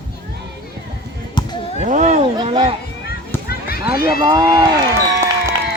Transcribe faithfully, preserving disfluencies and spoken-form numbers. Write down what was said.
เออนั่นแหละ มาเรียบร้อย